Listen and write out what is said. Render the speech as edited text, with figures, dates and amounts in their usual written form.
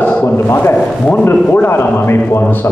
ஒன்றுமாக 3 கூடாரம் அமைப்போம்னு.